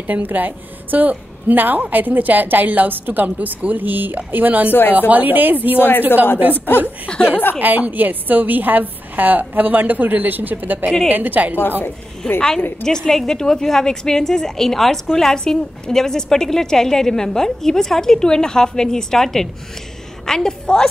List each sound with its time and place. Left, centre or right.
0.0 s a woman's voice: right
4.6 s speech: left
5.1 s a woman's voice: right
5.8 s speech: left
7.5 s a woman's voice: right
12.4 s a woman's voice: left